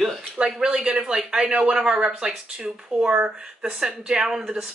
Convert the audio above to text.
Like really good if like I know one of our reps likes to pour the scent down the